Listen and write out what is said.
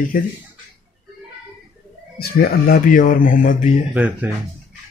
ठीक है जी, इसमें अल्लाह भी है और मोहम्मद भी है। बेहतरीन।